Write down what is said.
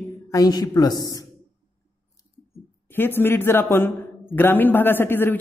80+. हेच merit जर आपण ग्रामीण भागासाठी जर